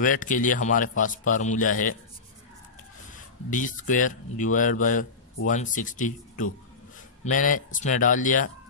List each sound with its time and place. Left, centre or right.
0.0 s speech: left
3.1 s speech: left